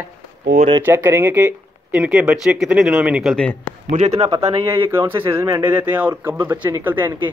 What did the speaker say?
और चेक करेंगे कि इनके बच्चे कितने दिनों में निकलते हैं। मुझे इतना पता नहीं है ये कौन से सीज़न में अंडे देते हैं और कब बच्चे निकलते हैं इनके।